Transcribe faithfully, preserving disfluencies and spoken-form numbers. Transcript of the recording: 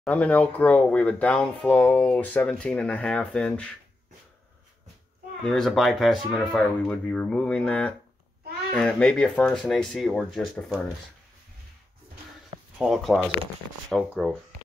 I'm in Elk Grove. We have a downflow, seventeen and a half inch. There is a bypass humidifier. We would be removing that. And it may be a furnace and A C or just a furnace. Hall closet, Elk Grove.